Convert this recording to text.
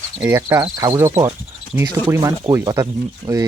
এই একটা কাগজের ওপর নির্দিষ্ট পরিমাণ কই, অর্থাৎ।